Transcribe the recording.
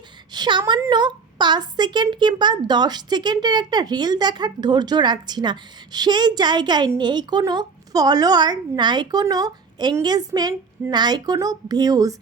সামান্য 5 সেকেন্ড কিংবা 10 সেকেন্ডের একটা রিল দেখার ধৈর্য রাখছি না। সেই জায়গায় নেই কোনো ফলোয়ার, নাই কোনো এঙ্গেজমেন্ট, নাই কোনো ভিউজ।